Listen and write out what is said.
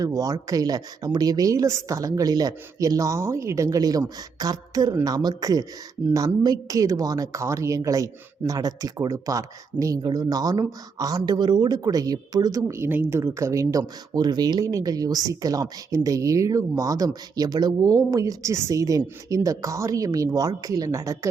வாழ்க்கையில், நம்முடைய வேலை ஸ்தலங்களில், எல்லா இடங்களிலும் கர்த்தர் நமக்கு நன்மைக்கு ஏதுவான காரியங்களை நடத்தி கொடுப்பார். நீங்களும் நானும் ஆண்டவரோடு கூட எப்பொழுதும் இணைந்திருக்க வேண்டும். ஒருவேளை நீங்கள் யோசிக்கலாம், இந்த 7 மாதம் எவ்வளவோ முயற்சி செய்தேன், இந்த காரியம் என் வாழ்க்கையில் நடக்க.